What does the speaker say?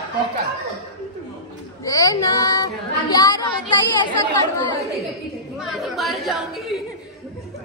ना प्यार होता ही ऐसा कड़वा है। मर जाऊंगी।